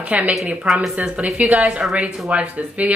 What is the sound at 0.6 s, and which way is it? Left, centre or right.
Speech, centre.